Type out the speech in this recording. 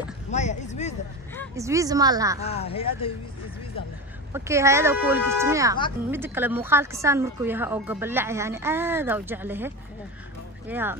Maya, Iswiisa. Iswiisa maa lahaa? Haa, hay-adda Iswiisa leh. Okay, hay-ada ku wali jirta miya? Midda kale, muuqaalka saan markuu yahay oo gabaldhac yahay, ani aadaa u jeclahay ya.